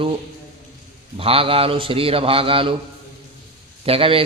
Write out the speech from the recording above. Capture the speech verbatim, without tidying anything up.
భాగాలు, శరీర భాగాలు తెగవే.